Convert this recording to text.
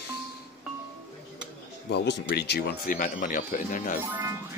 Well, I wasn't really due one for the amount of money I put in there, no.